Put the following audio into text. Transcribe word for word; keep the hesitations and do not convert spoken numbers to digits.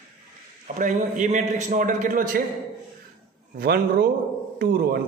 આપણે અહીંયા એ મેટ્રિક્સનો ઓર્ડર કેટલો છે? One row, two row અને.